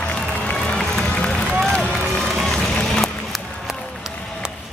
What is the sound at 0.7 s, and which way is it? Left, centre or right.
Run, centre.